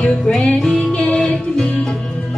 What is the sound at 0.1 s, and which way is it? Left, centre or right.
Music, centre.